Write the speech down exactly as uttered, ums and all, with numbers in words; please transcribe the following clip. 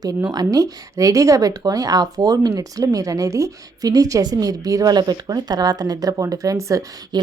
Pen అన్నీ రెడీగా పెట్టుకొని ఆ ఫోర్ మినిట్స్లో మీరు అనేది ఫినిష్ చేసి మీరు బీరువాలో పెట్టుకొని తర్వాత నిద్రపోండి ఫ్రెండ్స్.